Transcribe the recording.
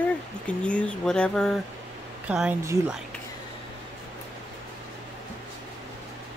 You can use whatever kind you like.